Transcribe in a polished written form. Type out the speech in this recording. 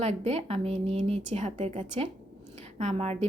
লাগবে আমি নিয়ে নিয়েছি হাতের কাছে। আমার ডিম।